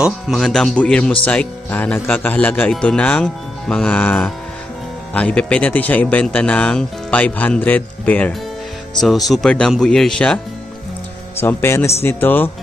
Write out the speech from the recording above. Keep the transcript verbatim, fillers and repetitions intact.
Mga Dumbo ear mosaic, ah, nagkakahalaga ito ng mga uh, ipepwede natin siyang ibenta ng five hundred pair. So super Dumbo ear siya. So ang parents nito